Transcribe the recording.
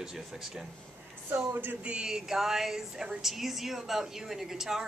Gives you a thick skin. So did the guys ever tease you about you and your guitar?